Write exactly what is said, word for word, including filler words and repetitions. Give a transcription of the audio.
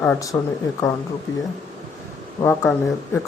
આઠસો ને એકાવન રૂપિયા, વાંકાનેર.